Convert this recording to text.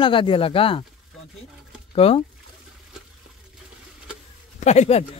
लगा दिया का? कौन थी? को? पहली बात।